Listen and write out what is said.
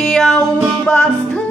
O bastante.